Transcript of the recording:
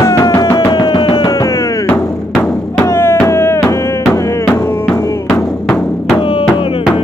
Hey! Hey! Oh.